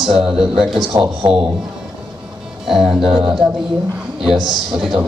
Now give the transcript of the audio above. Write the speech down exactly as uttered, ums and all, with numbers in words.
Uh, the record's called Whole, and uh, With a W. Yes, with a W.